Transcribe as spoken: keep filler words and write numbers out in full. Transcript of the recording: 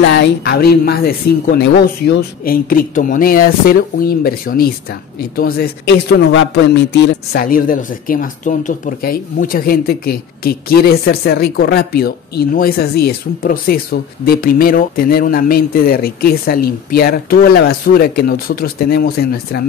abrir más de cinco negocios en criptomonedas, ser un inversionista. Entonces esto nos va a permitir salir de los esquemas tontos, porque hay mucha gente que, que quiere hacerse rico rápido y no es así. Es un proceso de primero tener una mente de riqueza, limpiar toda la basura que nosotros tenemos en nuestra